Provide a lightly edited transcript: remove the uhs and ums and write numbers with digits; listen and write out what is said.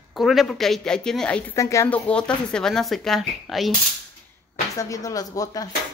Córrele porque ahí te están quedando gotas y se van a secar. Ahí están viendo las gotas.